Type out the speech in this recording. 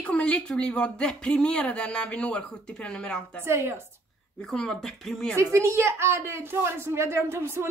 Vi kommer literally vara deprimerade när vi når 70 prenumeranter. Seriöst. Vi kommer vara deprimerade. 69 är det talet som jag drömt om så.